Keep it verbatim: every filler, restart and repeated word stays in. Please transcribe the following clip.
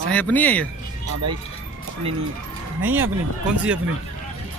अपनी है ये? हाँ भाई, अपनी नहीं है। नहीं है अपनी? कौन सी अपनी?